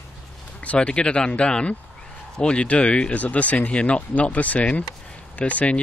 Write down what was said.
So to get it undone, all you do is at this end here, not this end, this end, you